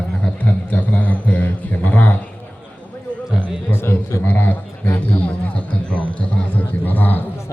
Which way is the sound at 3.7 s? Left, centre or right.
Left.